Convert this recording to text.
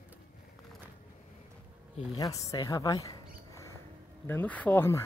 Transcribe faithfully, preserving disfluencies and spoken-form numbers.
E a serra vai dando forma.